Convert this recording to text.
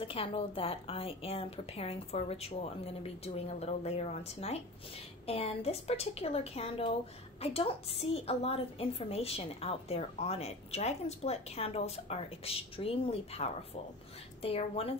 A candle that I am preparing for a ritual I'm going to be doing a little later on tonight. And this particular candle, I don't see a lot of information out there on it. Dragon's Blood candles are extremely powerful. They are one of